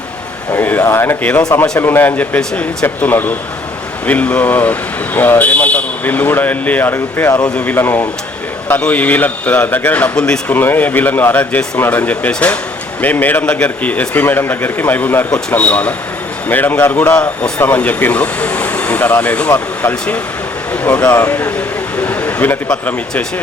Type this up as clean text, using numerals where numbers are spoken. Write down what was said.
ఆయనకు ఏదో సమస్యలు ఉన్నాయని చెప్పేసి చెప్తున్నాడు. వీళ్ళు ఏమంటారు, వీళ్ళు కూడా వెళ్ళి అడిగితే ఆ రోజు వీళ్ళను తను వీళ్ళ దగ్గర డబ్బులు తీసుకుని వీళ్ళను అరెస్ట్ చేస్తున్నాడు అని చెప్పేసి మేము మేడం దగ్గరికి, ఎస్పీ మేడం దగ్గరికి మహబూబ్ నగర్కి వచ్చినాం. ఇవాళ మేడం గారు కూడా వస్తామని చెప్పిండ్రు, ఇంకా రాలేదు. వారు కలిసి ఒక వినతి పత్రం ఇచ్చేసి.